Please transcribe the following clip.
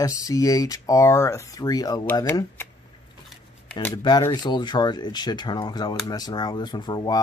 SCH R311. And if the battery sold to charge, it should turn on because I was messing around with this one for a while.